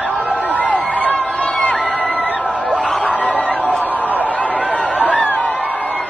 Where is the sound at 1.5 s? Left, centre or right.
Left.